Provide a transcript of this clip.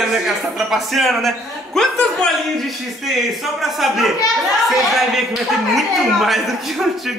Né, cara? Você tá trapaceando, né? Quantas bolinhas de X tem aí? Só pra saber. Vocês vão ver que vai ter muito mais do que o tio.